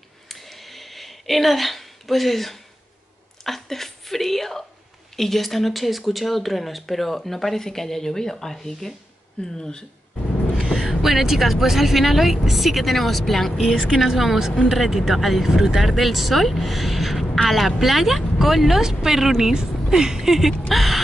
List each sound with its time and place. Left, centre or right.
0.3 s a sound: centre
3.4 s a woman's voice: centre
10.6 s vehicle: centre
10.9 s speech: centre